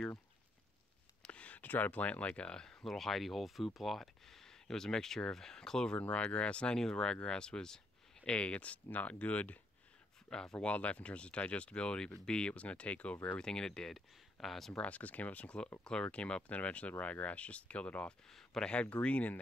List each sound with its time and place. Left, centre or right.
1.2 s a sound: left
1.7 s speech: left; by 2.8 s centre
2.8 s speech: centre
5.9 s speech: left
8.3 s speech: left
8.9 s speech: left
10.3 s speech: centre
10.7 s speech: left
13.4 s speech: centre
13.9 s speech: centre
14.7 s speech: left
15.8 s speech: centre
18.3 s speech: centre
18.7 s speech: left